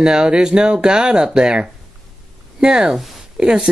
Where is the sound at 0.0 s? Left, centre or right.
Centre.